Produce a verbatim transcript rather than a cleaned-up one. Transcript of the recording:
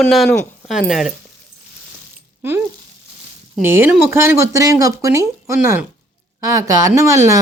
ఉన్నాను అన్నాడు. నేను ముఖానికి ఉత్తరీయం కప్పుకుని ఉన్నాను. ఆ కారణం వలన.